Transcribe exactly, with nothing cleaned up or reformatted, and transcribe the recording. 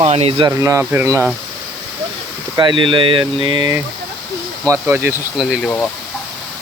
पाणी, झरणा फिरणा. इथं काय लिहिलंय यांनी? महत्वाची सूचना दिली बाबा.